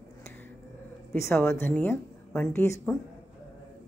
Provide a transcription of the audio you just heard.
पिसा हुआ धनिया 1 टीस्पून।